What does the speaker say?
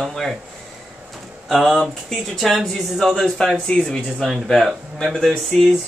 Don't worry. Cathedral Chimes uses all those 5 C's that we just learned about. Remember those C's?